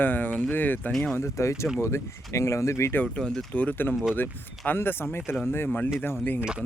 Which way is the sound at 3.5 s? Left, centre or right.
Left.